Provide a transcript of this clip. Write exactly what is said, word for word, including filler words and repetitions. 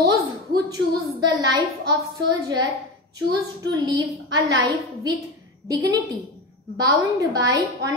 Those who choose the life of soldier choose to live a life with dignity, bound by.